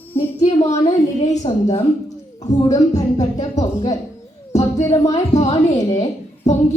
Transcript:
நித்தியமான நிறை சொந்தம் கூடும் பண்பட்ட பொங்கல். பத்திரமாய் பானையிலே பொங்கி.